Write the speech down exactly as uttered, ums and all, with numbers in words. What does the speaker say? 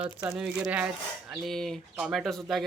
चणे वगैरे आहेत आणि टोमॅटोसुद्धा.